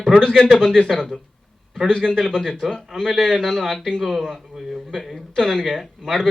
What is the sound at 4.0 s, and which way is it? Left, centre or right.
Speech, centre.